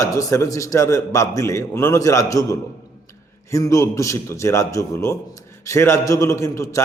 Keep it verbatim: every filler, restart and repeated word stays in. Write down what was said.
রাজ্য seven sister বাদ দিলে অন্যান্য যে রাজ্যগুলো, হিন্দু অধ্যুষিত যে রাজ্যগুলো, সেই রাজ্যগুলো কিন্তু।